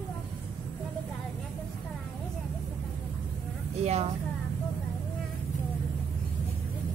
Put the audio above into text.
Jadi gaulnya terus kalau ayah jadi suka. Iya. Kalau aku gaulnya.